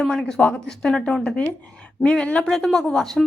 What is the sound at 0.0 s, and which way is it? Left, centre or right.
Speech, centre.